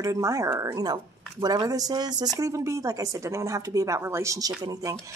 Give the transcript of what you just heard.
Admirer, you know, whatever this is. This could even be, like I said, doesn't even have to be about relationship, anything.